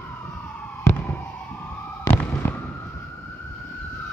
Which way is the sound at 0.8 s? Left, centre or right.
Left.